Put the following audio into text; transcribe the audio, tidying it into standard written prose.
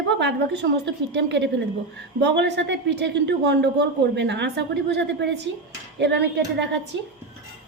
বাদ বাকি সমস্ত পিঠটা আমি কেটে ফেলে দেবো। বগলের সাথে পিঠে কিন্তু গন্ডগোল করবে না, আশা করি বোঝাতে পেরেছি। এবার আমি কেটে দেখাচ্ছি।